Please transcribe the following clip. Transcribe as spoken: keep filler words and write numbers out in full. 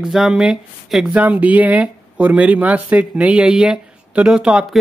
Exam में exam दिए हैं और मेरी मार्कशीट नहीं आई है। तो दोस्तों आपके।